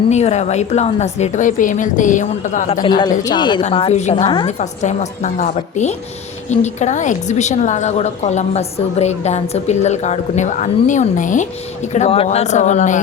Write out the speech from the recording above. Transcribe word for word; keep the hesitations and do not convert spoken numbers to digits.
అన్ని వైపులా ఉంది. అసలు ఎటువైపు ఏం వెళ్తే ఏముంటుందో అర్థం కావట్లేదు. చాలా కన్ఫ్యూజింగ్ గా ఉంది. ఫస్ట్ టైం వస్తున్నాం కాబట్టి. ఇంక ఇక్కడ ఎగ్జిబిషన్ లాగా కూడా Columbus, break dance, పిల్లలకి ఆడుకునేవి అన్నీ ఉన్నాయి. ఇక్కడ బాల్స్ అవి ఉన్నాయి.